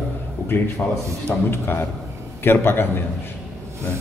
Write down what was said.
O cliente fala assim: está muito caro, quero pagar menos, né?